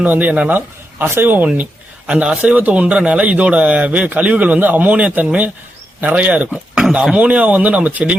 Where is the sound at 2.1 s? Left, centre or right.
Centre.